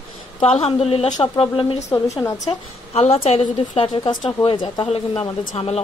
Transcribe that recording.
তো আলহামদুলিল্লাহ সব প্রবলেমেরই সলিউশন আছে। আল্লাহ চাইলে যদি ফ্ল্যাটের কাজটা হয়ে যায় তাহলে কিন্তু আমাদের ঝামেলা।